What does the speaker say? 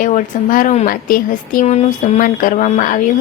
Award સમારોહમાં તે હસ્તીઓનું સન્માન કરવામાં આવ્યું.